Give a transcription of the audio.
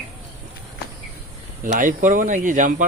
Live করবো নাকি jumper?